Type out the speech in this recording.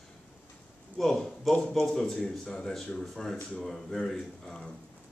Well, both those teams that you're referring to are very